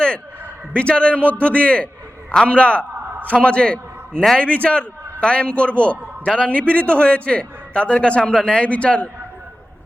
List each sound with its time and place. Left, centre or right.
0.7 s a man's voice: centre